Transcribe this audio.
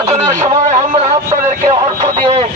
নির্বাচনের সময় আমরা আপনাদেরকে অর্থ দিয়ে।